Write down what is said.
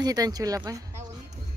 Así tan chula, pues. Está bonito.